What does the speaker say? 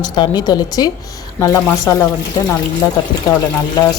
தண்ணி தெளித்து நல்லா மசாலா வந்துட்டு நல்லா கத்திரிக்காவில் நல்லா.